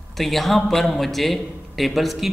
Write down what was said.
तो यहाँ पर मुझे टेबल्स की।